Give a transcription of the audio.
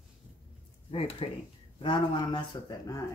Very pretty, but I don't want to mess with it.